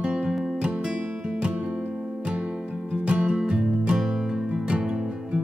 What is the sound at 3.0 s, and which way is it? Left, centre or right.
Music, right.